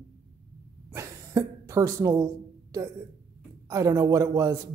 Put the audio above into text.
Personal, I don't know what it was.